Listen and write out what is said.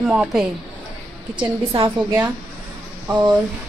Mop है, kitchen भी साफ़ हो गया और।